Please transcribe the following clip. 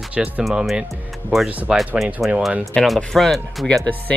Just a moment, Boardr Supply 2021. And on the front, we got the